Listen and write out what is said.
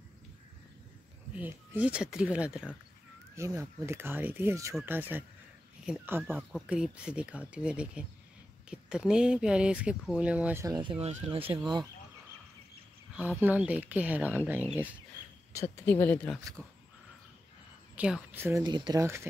ये छतरी वाला दरख्त, ये मैं आपको दिखा रही थी, ये छोटा सा है, लेकिन अब आपको करीब से दिखाती हूँ। देखें कितने प्यारे इसके फूल हैं, माशाल्लाह से माशाल्लाह से, वाह। आप ना देख के हैरान रहेंगे इस छतरी वाले दरख्त को, क्या खूबसूरत ये दरख्त है।